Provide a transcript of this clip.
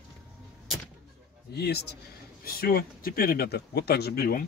Есть. Все. Теперь, ребята, вот так же берем.